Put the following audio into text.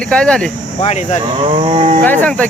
काय झाले? पाणी झाले. काय सांगताय?